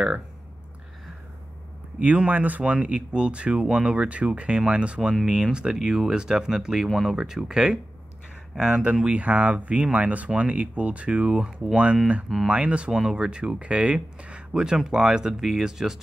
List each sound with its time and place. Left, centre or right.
2.0 s speech: right; by 16.0 s centre